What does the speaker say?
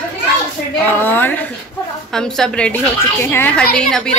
और हम सब रेडी हो चुके हैं। हरलीन अभी।